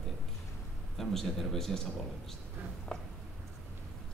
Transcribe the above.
Tekee. Tämmöisiä terveisiä Savonlinnasta.